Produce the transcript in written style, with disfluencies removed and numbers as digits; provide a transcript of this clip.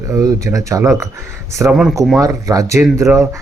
જેના ચાલક શ્રવણકુમાર રાજેન્દ્ર.